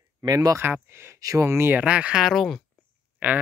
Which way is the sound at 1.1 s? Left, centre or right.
Right.